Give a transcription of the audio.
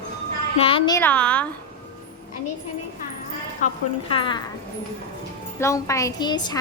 นะนี่เหรอ อันนี้ใช่ไหมคะ ขอบคุณค่ะ ลงไปที่ชั้น